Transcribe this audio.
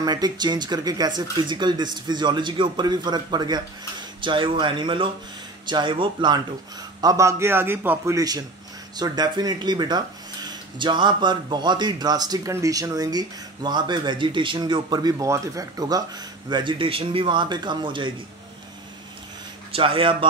Climatic change करके कैसे physical physiology के ऊपर भी फ़र्क पड़ गया, चाहे वो एनिमल हो चाहे वो प्लांट हो। अब आगे आ गई population. So definitely बेटा जहाँ पर बहुत ही ड्रास्टिक कंडीशन होएंगी वहाँ पे वेजिटेशन के ऊपर भी बहुत इफेक्ट होगा, वेजिटेशन भी वहाँ पे कम हो जाएगी। चाहे आप